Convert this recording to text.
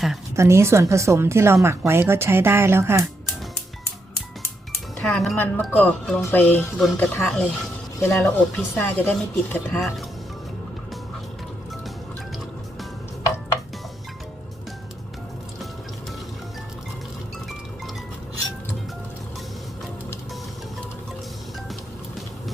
ค่ะ ตอนนี้ส่วนผสมที่เราหมักไว้ก็ใช้ได้แล้วค่ะ ทาน้ำมันมะกอกลงไปบนกระทะเลย เวลาเราอบพิซซ่าจะได้ไม่ติดกระทะ